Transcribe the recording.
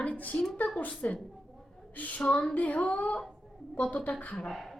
মানে চিন্তা করছেন সন্দেহ কতটা খারাপ।